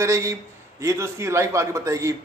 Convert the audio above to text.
करेगी ये तो इसकी लाइफ आगे बताएगी।